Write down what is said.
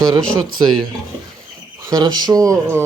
Хорошо це є. Хорошо.